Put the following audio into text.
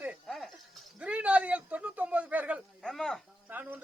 துரியநாதிகள் 99 பேர்கள். ஆமா. நான் ஒன்று.